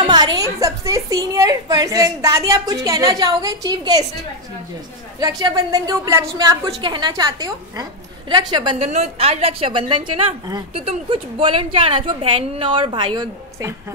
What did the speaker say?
हमारे सबसे senior person दादी, आप कुछ कहना चाहोगे? चीफ गेस्ट, रक्षाबंधन के उपलक्ष्य में आप कुछ कहना चाहते हो? रक्षाबंधन, आज रक्षाबंधन छे ना, तो तुम कुछ बोलना चाहना चाहो बहन और भाइयों से?